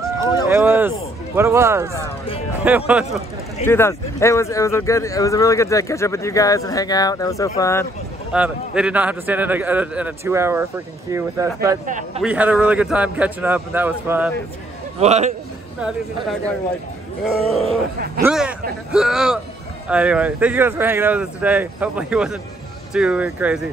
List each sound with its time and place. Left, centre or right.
0.5 s a sound: centre
2.0 s music: centre
2.6 s speech: centre
3.6 s a man's voice: centre
8.3 s a man's voice: centre
11.8 s speech: right
12.2 s speech: centre
15.0 s speech: right
17.9 s speech: right
18.2 s speech: centre